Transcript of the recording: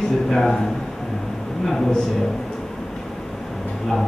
Sitang, na bo se lam.